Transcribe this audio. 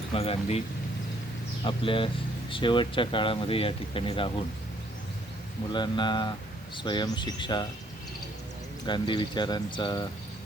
महात्मा गांधी आपल्या शेवटच्या काळामध्ये या ठिकाणी राहून मुलांना स्वयंशिक्षा, गांधी विचारांचा.